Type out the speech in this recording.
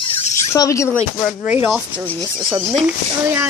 She's probably gonna like run right off during this or something. Oh yeah.